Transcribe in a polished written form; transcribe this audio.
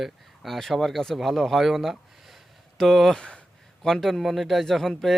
সবার কাছে ভালো হয়ও না। তো কন্টেন্ট মনিটাইজেশন পেয়ে।